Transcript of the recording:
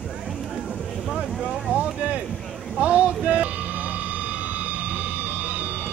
Come on, Joe, all day. All day.